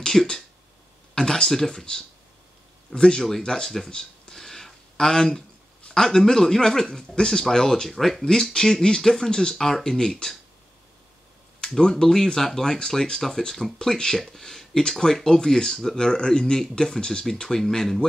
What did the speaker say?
Cute. And that's the difference. Visually, that's the difference. And at the middle, you know, this is biology, right? These differences are innate. Don't believe that blank slate stuff. It's complete shit. It's quite obvious that there are innate differences between men and women.